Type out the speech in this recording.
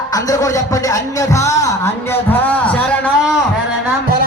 అందరూ కూడా చెప్పండి, అన్యథా అన్యథా శరణం శరణం.